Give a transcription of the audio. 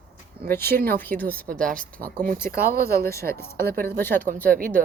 Вечірній обхід господарства. Кому цікаво, залишайтесь. Але перед початком цього відео.